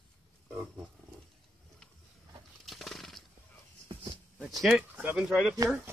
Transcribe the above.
Next gate. Seven's right up here.